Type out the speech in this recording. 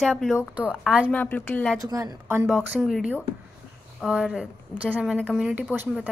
आप लोग, तो आज मैं आप लोग के लिए ला चुका हूँ अनबॉक्सिंग वीडियो। और जैसा मैंने कम्युनिटी पोस्ट में बताया।